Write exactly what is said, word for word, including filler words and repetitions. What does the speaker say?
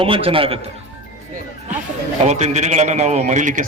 ರೋಮಾಂಚನ ಆಗುತ್ತೆ. ಅವತ್ತಿನ ದಿನಗಳನ್ನ ನಾವು ಮರೀಲಿಕ್ಕೆ.